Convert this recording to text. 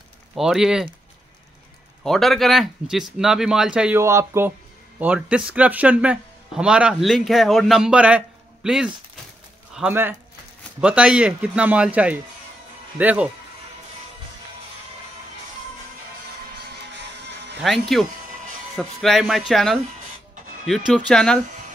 और ये ऑर्डर करें जितना भी माल चाहिए हो आपको, और डिस्क्रिप्शन में हमारा लिंक है और नंबर है, प्लीज़ हमें बताइए कितना माल चाहिए। देखो, thank you, subscribe my channel, YouTube channel.